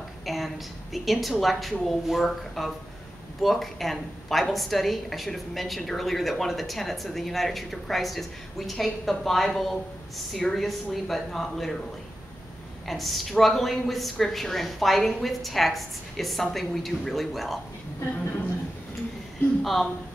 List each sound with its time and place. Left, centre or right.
0.2 s a woman's voice: centre
12.8 s a woman's voice: centre
19.6 s speech: centre